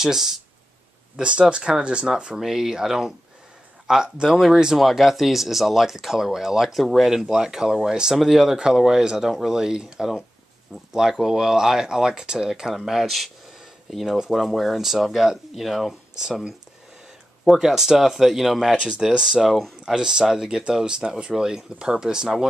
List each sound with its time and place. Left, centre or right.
0.0 s speech: centre
1.1 s speech: right
2.4 s speech: centre
10.9 s speech: centre
14.0 s speech: centre
14.3 s speech: centre
17.6 s speech: centre
18.8 s speech: right